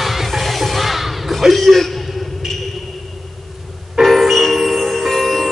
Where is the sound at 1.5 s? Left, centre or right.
Centre.